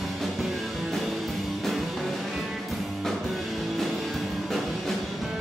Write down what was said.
(no speech)